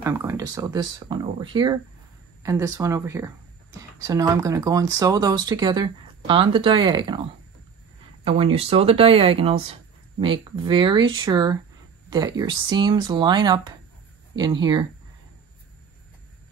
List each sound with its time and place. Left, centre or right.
0.0 s speech: centre
8.2 s speech: centre